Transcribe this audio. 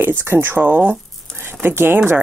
It's control. The games are